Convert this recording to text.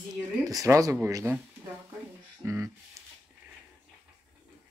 Ты сразу будешь, да? Да, конечно.